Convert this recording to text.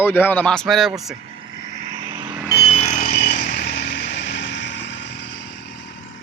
ওই দেখো আমাদের মাছ মেরে পড়ছে।